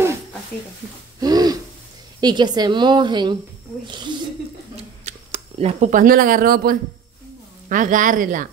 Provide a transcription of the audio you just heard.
Así. Y que se mojen. Las pupas no la agarró, pues. Agárrela.